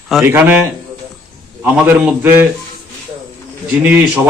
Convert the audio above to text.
এখানে আমাদের মধ্যে যিনি সভা।